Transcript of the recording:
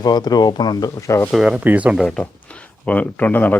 ഭാഗത്തൊരു open ഉണ്ട്, പക്ഷേ അകത്ത് വേറെ പീസുണ്ട് കേട്ടോ. അപ്പോൾ ഇട്ടുകൊണ്ട്.